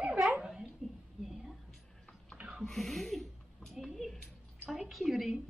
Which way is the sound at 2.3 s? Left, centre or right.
Centre.